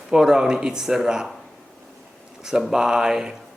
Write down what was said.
พวกเรานี่อิสระ สบาย